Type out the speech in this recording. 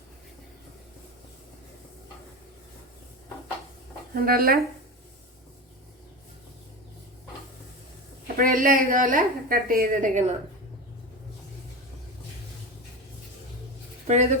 ഉണ്ടല്ലേ? അപ്പോഴെല്ലാം ഇതുപോലെ കട്ട് ചെയ്തെടുക്കണം. അപ്പോഴിത്.